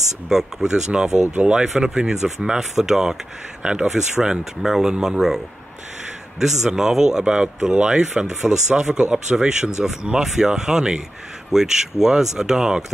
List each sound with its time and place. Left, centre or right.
0.3 s speech: centre
6.4 s speech: centre